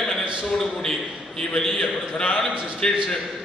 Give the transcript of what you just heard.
മനസ്സോടുകൂടി ഈ വലിയ ധാരാളം സിസ്റ്റേഴ്സ്.